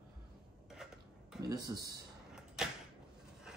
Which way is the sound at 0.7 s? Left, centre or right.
Centre.